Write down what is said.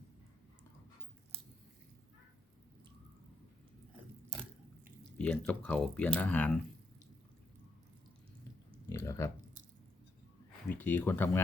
เปลี่ยนกับข้าว เปลี่ยนอาหาร นี่แหละครับ วิถีคนทำงาน